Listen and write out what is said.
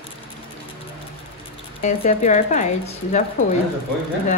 Essa é a pior parte, já foi. Ah, já foi, já? Já.